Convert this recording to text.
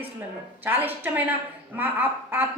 చాలా ఇష్టమైన మా.